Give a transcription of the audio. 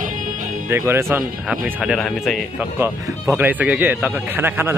Decoration हातमै छाडेर हामी चाहिँ टक्क भोक लागिसक्यो कि टक्क खाना खान।